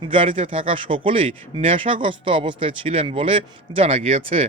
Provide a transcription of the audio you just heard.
গাড়িতে থাকা সকলেই নেশাগ্রস্ত অবস্থায় ছিলেন বলে জানা গিয়েছে।